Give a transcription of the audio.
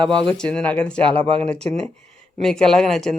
బాగా వచ్చింది. నాకైతే చాలా బాగా నచ్చింది. మీకు ఎలాగ నచ్చింది?